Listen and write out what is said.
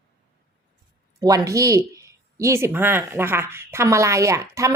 วันที่ 25 นะคะทำอะไรอ่ะถ้า